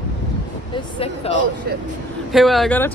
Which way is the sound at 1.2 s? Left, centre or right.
Centre.